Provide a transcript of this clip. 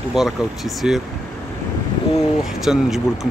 البركة والتيسير، وحتى نجيبوا لكم.